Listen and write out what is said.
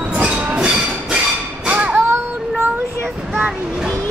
Ale oh no, už je starý.